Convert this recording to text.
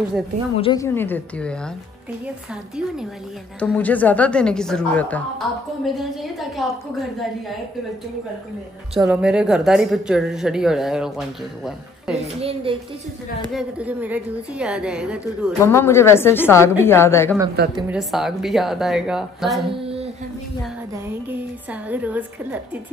देती हैं, मुझे क्यों नहीं देती हो यार? तेरी अब शादी होने वाली है ना, तो मुझे ज्यादा देने की जरूरत है। आपको हमें देना चाहिए ताकि आपको घरदारी आए, अपने बच्चों को कल को देना। चलो मेरे घरदारी पे चढ़ी हो जाएगा। इसलिए देखती ससुराल जाके तुझे मेरा जूस ही याद आएगा, तू रो। मम्मा मुझे वैसे साग भी याद आएगा, मैं बताती हूँ, मुझे साग भी याद आएगा। हमें याद आएंगे, साग रोज खिलाती थी।